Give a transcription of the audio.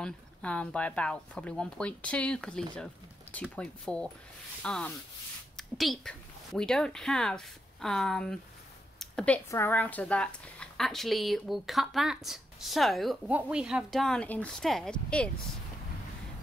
By about probably 1.2, because these are 2.4 deep. We don't have a bit for our router that actually will cut that. So what we have done instead is